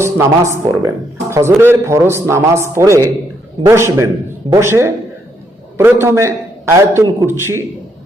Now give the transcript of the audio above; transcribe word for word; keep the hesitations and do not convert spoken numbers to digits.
নামাজ পড়বেন। ফজরের ফরজ নামাজ পড়ে বসবেন। বসে প্রথমে আয়াতুল কুরসি।